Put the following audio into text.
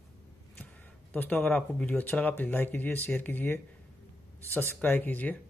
दोस्तों अगर आपको वीडियो अच्छा लगा प्लीज़ लाइक कीजिए, शेयर कीजिए, सब्सक्राइब कीजिए।